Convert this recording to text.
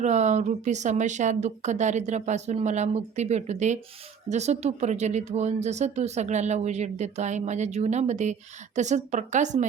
रूपी समस्या, दुःख, दारिद्र्यापासून मला मुक्ती भेटू दे. जसं तू प्रज्वलित होऊन जसं तू सगळ्यांना उजेड देतो आहे माझ्या जीवनामध्ये, तसंच प्रकाशमय.